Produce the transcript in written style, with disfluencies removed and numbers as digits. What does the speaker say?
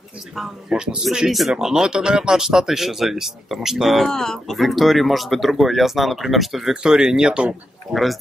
Можно с учителем. Но это, наверное, от штата еще зависит, потому что в Виктории может быть другое. Я знаю, например, что в Виктории нету.